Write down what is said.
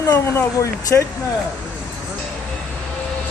Amına koyayım, çekme.